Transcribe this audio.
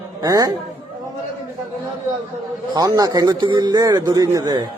Hé? Hon na, keén goittó gilde, eçe dóri ainné de.